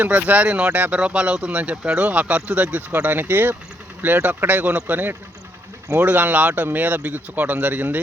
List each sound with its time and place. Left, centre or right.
0.3 s speech: right
3.0 s speech: right